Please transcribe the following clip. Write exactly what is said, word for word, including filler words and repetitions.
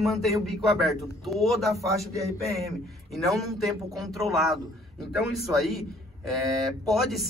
Mantém o bico aberto toda a faixa de R P M e não num tempo controlado. Então isso aí é, pode